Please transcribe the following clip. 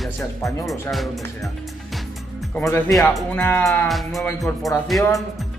Ya sea español o sea de donde sea. Como os decía, una nueva incorporación.